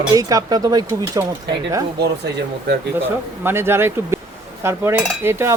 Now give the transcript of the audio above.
এই কাপটা তো ভাই খুবই চমৎকার, এটা একটু বড় সাইজের মধ্যে আর কি। দর্শক মানে যারা একটু, তারপরে এটা।